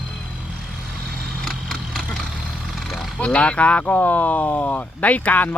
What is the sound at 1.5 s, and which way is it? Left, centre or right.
Vehicle, centre.